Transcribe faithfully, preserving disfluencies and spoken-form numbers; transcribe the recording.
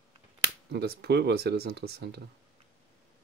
Und das Pulver ist ja das Interessante.